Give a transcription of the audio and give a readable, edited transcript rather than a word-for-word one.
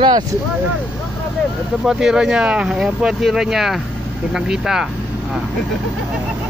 Ito po tira niya. Ayan po tira niya. Kitang kita. Ah.